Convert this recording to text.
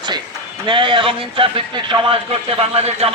ন্যায় এবং ইনসাফ ভিত্তিক সমাজ গড়তে বাংলাদেশ।